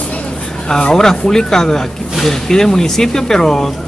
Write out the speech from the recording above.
A obras públicas de aquí del municipio, pero